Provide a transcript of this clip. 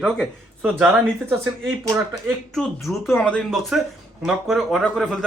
ওকে, so যারা নিতে চাচ্ছেন এই প্রোডাক্টটা একটু দ্রুত আমাদের ইনবক্সে নক করে অর্ডার করে ফেলতে।